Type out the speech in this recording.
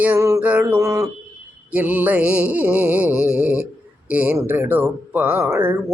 இல்லை என்றெடுப்பாள்.